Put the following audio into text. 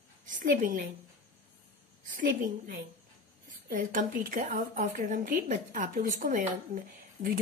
Sleeping line, sleeping line complete कर, after complete आप लोग इसको वीडियो।